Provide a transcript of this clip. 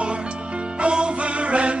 Over and